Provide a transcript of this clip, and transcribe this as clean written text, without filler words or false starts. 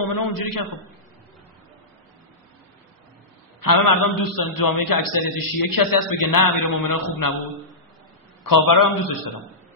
مؤمنان اونجوری که خب همه مردم دوست دارن، جامعه که اکثریت شیعه، کسی هست بگه نه امیر مومنان خوب نبود؟ کافرها هم دوستش دارن.